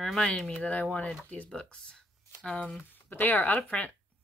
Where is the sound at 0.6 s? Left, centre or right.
Left.